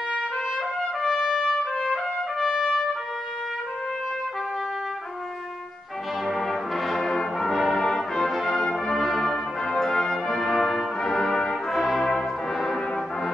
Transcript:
(no speech)